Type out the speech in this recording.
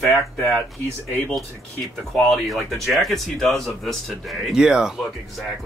Fact that he's able to keep the quality, like the jackets he does of this today, look exactly.